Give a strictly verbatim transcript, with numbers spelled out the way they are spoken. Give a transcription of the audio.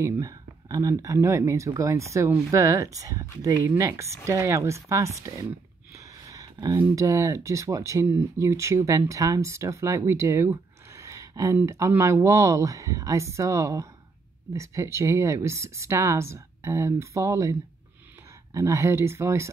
And I, I know it means we're going soon, but the next day I was fasting and uh, just watching YouTube end time stuff like we do. And on my wall, I saw this picture here. It was stars um, falling. And I heard his voice.